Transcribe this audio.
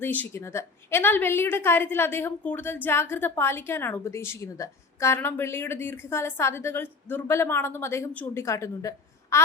ഉപദേശിക്കുന്നത്. എന്നാൽ വെള്ളിയുടെ കാര്യത്തിൽ അദ്ദേഹം കൂടുതൽ ജാഗ്രത പാലിക്കാനാണ് ഉപദേശിക്കുന്നത്. കാരണം വെള്ളിയുടെ ദീർഘകാല സാധ്യതകൾ ദുർബലമാണെന്നും അദ്ദേഹം ചൂണ്ടിക്കാട്ടുന്നുണ്ട്.